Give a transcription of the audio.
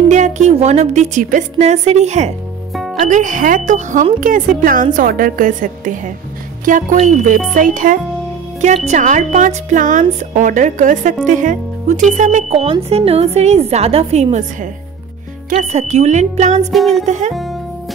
India की one of the cheapest nursery है? अगर है तो हम कैसे प्लांट्स ऑर्डर कर सकते हैं? क्या कोई वेबसाइट है? क्या 4-5 प्लांट्स ऑर्डर कर सकते हैं? उड़ीसा में कौन से नर्सरी ज़्यादा फेमस है? क्या सक्यूलेंट प्लांट्स भी मिलते हैं?